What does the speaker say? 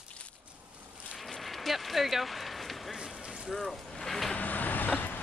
Yep, there you go. Hey, girl.